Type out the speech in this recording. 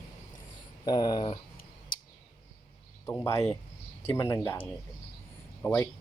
ตรงใบที่มันด่างๆเนี่ย เอาไว้